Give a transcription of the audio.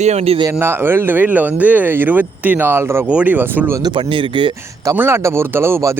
தெரிய வேண்டியது என்ன, வேர்ல்டு வைடில் வந்து 24.5 கோடி வசூல் வந்து பண்ணியிருக்கு. தமிழ்நாட்டை பொறுத்தளவு.